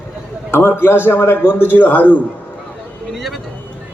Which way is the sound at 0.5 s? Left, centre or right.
Left.